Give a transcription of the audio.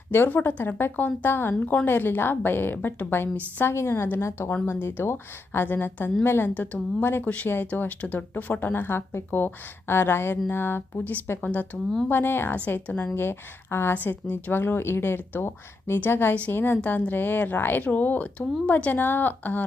ದೇವ್ರ ಫೋಟೋ ತರಬೇಕು ಅಂತ ಅಂದ್ಕೊಂಡೇ ಇರಲಿಲ್ಲ, ಬಟ್ ಬೈ ಮಿಸ್ಸಾಗಿ ನಾನು ಅದನ್ನು ತೊಗೊಂಡು ಬಂದಿದ್ದು. ಅದನ್ನು ತಂದಮೇಲಂತೂ ತುಂಬಾ ಖುಷಿಯಾಯಿತು. ಅಷ್ಟು ದೊಡ್ಡ ಫೋಟೋನ ಹಾಕಬೇಕು, ರಾಯರನ್ನ ಪೂಜಿಸಬೇಕು ಅಂತ ತುಂಬಾ ಆಸೆ ಇತ್ತು ನನಗೆ. ಆ ಆಸೆ ನಿಜವಾಗ್ಲೂ ಈಡೇರ್ತು. ನಿಜ ಗಾಯ್ಸ್, ಏನಂತ ಅಂದರೆ ರಾಯರು ತುಂಬ ಜನ.